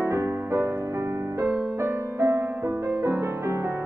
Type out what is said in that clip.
(no speech)